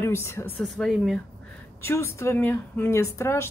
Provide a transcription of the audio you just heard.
Борюсь со своими чувствами, мне страшно.